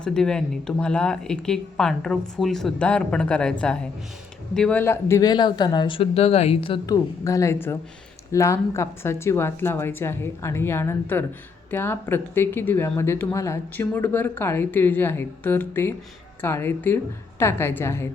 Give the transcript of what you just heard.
दिव्यांनी तुम्हाला एक एक पांढरं फूलसुद्धा अर्पण करायचं आहे. दिवे लावताना शुद्ध गाईचं तूप घालायचं, लांब कापसाची वात लावायची आहे आणि यानंतर त्या प्रत्येकी दिव्यामध्ये तुम्हाला चिमूटभर काळे तीळ जे आहेत तर ते काळे तीळ टाकायचे आहेत.